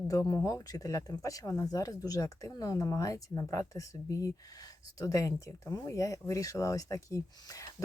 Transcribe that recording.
До мого вчителя. Тим паче вона зараз дуже активно намагається набрати собі студентів. Тому я вирішила ось так їй.